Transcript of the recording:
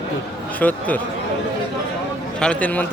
70, 3.5 মন।